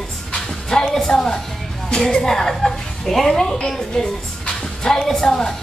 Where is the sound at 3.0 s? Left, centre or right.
Centre.